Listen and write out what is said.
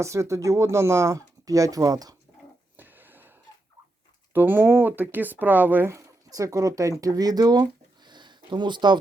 Світодіодна на 5 Вт. Тому такі справи. Це коротеньке відео. Тому ставте.